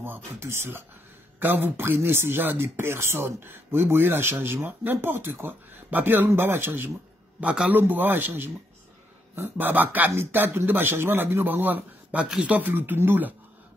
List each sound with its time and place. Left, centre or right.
0.4 s speech: right
1.4 s speech: right
7.3 s speech: right